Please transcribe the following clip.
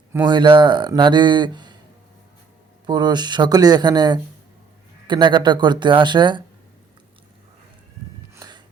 মহিলা, নারী, পুরুষ সকলেই এখানে কেনাকাটা করতে আসে।